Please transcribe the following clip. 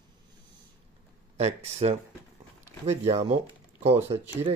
X. Vediamo cosa ci